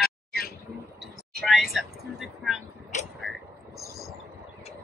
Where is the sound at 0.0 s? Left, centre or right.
Left.